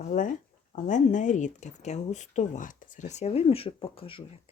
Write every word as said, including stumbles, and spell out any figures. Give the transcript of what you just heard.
Але, але не рідке, таке густовате. Зараз я вимішу і покажу, яке.